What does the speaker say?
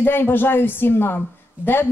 День бажаю всім нам, де б